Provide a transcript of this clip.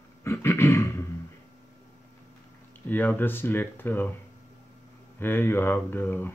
You have the selector. Here you have the